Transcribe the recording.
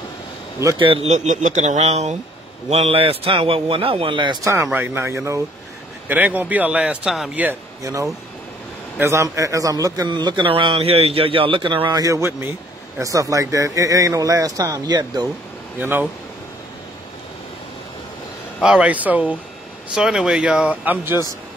Looking around one last time. Well, not one last time right now, you know. It ain't gonna be a last time yet, you know. As I'm looking around here, y'all looking around here with me and stuff like that. It ain't no last time yet though, you know. All right, so anyway, y'all, I'm just